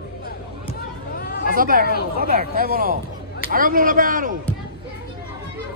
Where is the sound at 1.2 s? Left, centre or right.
Left.